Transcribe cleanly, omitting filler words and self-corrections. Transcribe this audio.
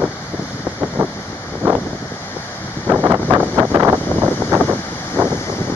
(no speech)